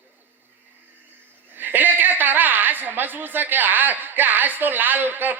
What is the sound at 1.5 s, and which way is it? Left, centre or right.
A woman's voice, right.